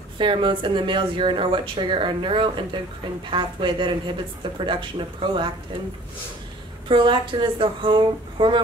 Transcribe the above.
Pheromones in the male's urine are what trigger a neuroendocrine pathway that inhibits the production of prolactin. Prolactin is the hormone.